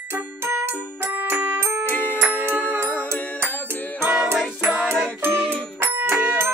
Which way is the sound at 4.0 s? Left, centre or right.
Right.